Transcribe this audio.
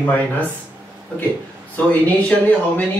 Minus. Okay, so initially how many